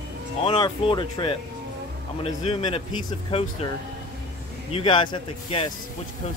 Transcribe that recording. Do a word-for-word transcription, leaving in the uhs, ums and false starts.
On our Florida trip, I'm gonna zoom in a piece of coaster. You guys have to guess which coaster.